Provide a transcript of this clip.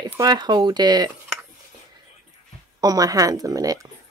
If I hold it on my hand a minute.